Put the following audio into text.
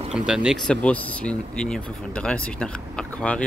Kommt der nächste Bus, ist Linie 35 nach Aquarium.